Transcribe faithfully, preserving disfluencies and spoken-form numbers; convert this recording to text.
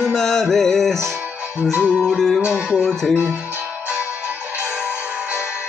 M'abaisse, joue de mon côté.